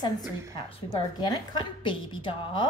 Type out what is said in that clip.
Sensory pouch. We've got organic cotton baby doll.